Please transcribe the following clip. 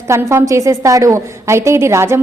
Confirm చేసేస్తాడు. అయితే ఇది రాజం.